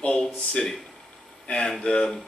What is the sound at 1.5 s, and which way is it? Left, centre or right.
Speech, centre.